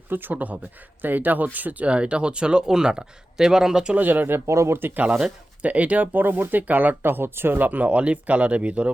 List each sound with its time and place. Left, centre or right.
0.1 s speech: right
1.9 s speech: right
3.9 s speech: right
4.4 s speech: right
5.6 s speech: right
7.0 s speech: right
7.9 s speech: right